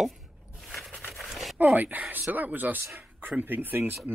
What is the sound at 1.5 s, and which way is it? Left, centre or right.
Speech, right.